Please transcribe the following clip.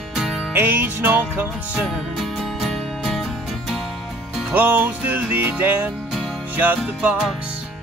Age no concern. Close the lid and shut the box.